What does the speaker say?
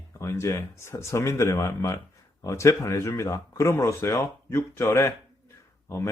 이제 서민들의 재판을 해줍니다. 그럼으로써요, 6절에.